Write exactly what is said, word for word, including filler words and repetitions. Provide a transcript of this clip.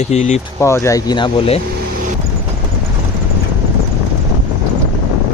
দেখি লিফট পাওয়া যায় কি না বলে।